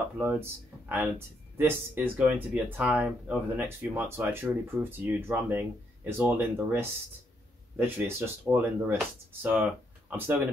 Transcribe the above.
Uploads, and this is going to be a time over the next few months where I truly prove to you drumming is all in the wrist. Literally, it's just all in the wrist. So I'm still going to